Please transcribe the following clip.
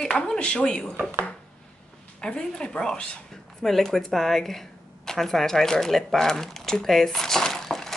I'm going to show you everything that I brought. My liquids bag, hand sanitizer, lip balm, toothpaste.